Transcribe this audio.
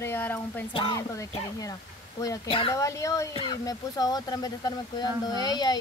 Llegara un pensamiento de que dijera, oye, que ya le valió y me puso a otra en vez de estarme cuidando ella.